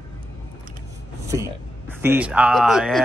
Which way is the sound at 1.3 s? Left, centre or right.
Centre.